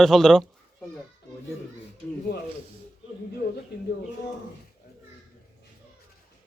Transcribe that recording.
সল ধরো।